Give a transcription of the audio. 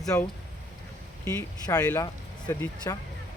जाऊ ही शाळेला सदिच्छा.